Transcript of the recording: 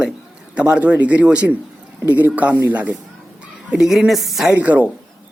તમારા જોડે ડિગ્રી હોય છે ને, એ ડિગ્રી કામ નહીં લાગે. એ ડિગ્રીને સાઈડ કરો.